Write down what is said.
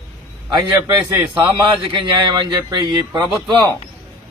అని చెప్పేసి సామాజిక న్యాయం అని చెప్పి ఈ ప్రభుత్వం.